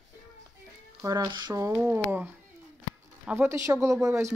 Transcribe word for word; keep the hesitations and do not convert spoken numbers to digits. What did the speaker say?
Хорошо. А вот еще голубой возьми.